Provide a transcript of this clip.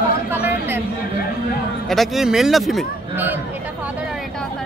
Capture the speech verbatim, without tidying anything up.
কালারের ল্যাব। এটা কি মেল না ফিমেল? মেল, এটা ফাদার আর এটা তার।